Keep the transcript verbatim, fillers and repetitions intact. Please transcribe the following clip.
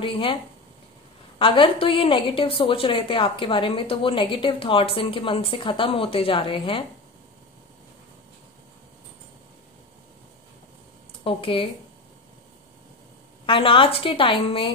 रही हैं। अगर तो ये नेगेटिव सोच रहे थे आपके बारे में तो वो नेगेटिव थॉट्स इनके मन से खत्म होते जा रहे हैं। ओके, एंड आज के टाइम में।